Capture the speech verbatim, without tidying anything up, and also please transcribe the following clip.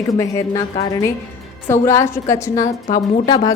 મેઘમહેરના કારણે સૌરાષ્ટ્ર કચ્છના મોટા ભાગ.